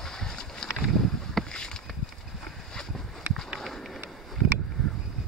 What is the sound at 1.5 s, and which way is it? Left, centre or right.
Boat, centre.